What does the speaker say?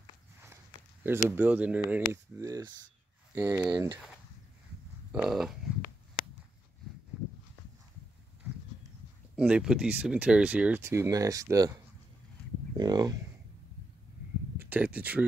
There's a building underneath this, and they put these cemeteries here to match the, you know, protect the tree.